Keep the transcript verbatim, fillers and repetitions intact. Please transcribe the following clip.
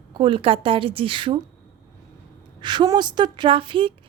কলকাতার যিশু। সমস্ত ট্রাফিক।